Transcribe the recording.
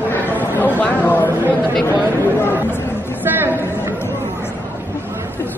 Oh wow, the big one.